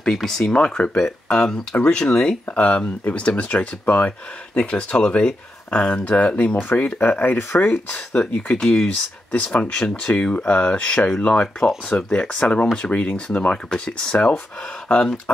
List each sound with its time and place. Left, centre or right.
0.0 s speech: centre
1.8 s speech: centre; by 7.8 s left
7.9 s speech: centre
8.8 s speech: left